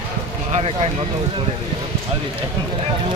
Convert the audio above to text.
મારે કઈ મગાવવું પડે નહીં. આવી જાય.